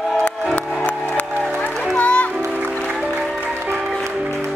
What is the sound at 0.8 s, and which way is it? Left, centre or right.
Music, left.